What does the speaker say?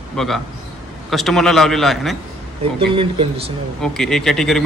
बघा, कस्टमरला लावलेला आहे ना? एकदम मिंट कंडिशन आहे. ओके, ए.